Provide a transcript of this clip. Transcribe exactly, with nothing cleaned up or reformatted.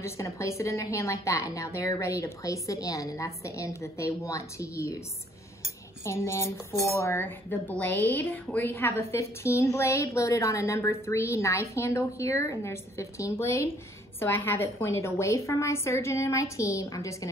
I'm just gonna place it in their hand like that, and now they're ready to place it in, and that's the end that they want to use. And then for the blade, we have a fifteen blade loaded on a number three knife handle here, and there's the fifteen blade. So I have it pointed away from my surgeon and my team. I'm just gonna